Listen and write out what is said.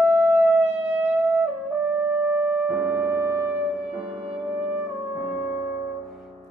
(no speech)